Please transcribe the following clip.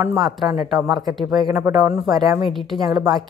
മാത്രമാണ് കേട്ടോ മാർക്കറ്റിൽ പോയേക്കണത്. അപ്പോൾ ഡോൺ വരാൻ വേണ്ടിയിട്ട് ഞങ്ങൾ ബാക്കി.